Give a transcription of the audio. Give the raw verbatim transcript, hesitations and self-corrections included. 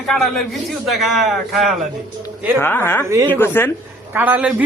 কাঁঠালের বিচি দেখা খায় আলাদা। হ্যাঁ হ্যাঁ কি করছেন? কাঁঠালের।